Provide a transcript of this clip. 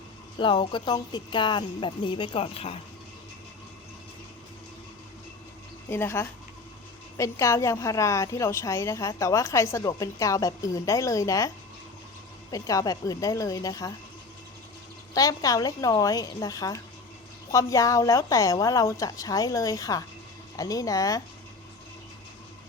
เราก็ต้องติดก้านแบบนี้ไว้ก่อนค่ะ นี่นะคะ เป็นกาวยางพาราที่เราใช้นะคะ แต่ว่าใครสะดวกเป็นกาวแบบอื่นได้เลยนะ เป็นกาวแบบอื่นได้เลยนะคะ แต้มกาวเล็กน้อยนะคะ ความยาวแล้วแต่ว่าเราจะใช้เลยค่ะ อันนี้นะ